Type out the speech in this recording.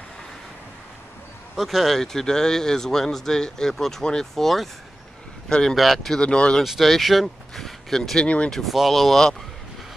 Okay, today is Wednesday, April 24th. Heading back to the Northern Station, continuing to follow up.